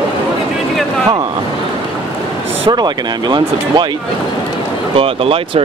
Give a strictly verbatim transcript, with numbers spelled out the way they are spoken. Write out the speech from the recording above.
Huh. Sort of like an ambulance. It's white, but the lights are